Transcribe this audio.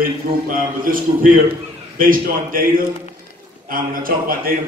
Group, but this group here, based on data, when I talk about data, I'm